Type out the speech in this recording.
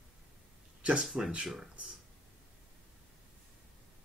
Just for insurance.